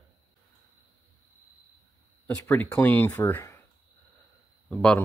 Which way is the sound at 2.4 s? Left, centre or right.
Centre.